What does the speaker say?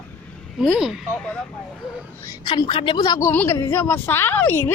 มึง คันเด็กผู้สาวกูมึงก็สิเชื่อว่าสาวอีก.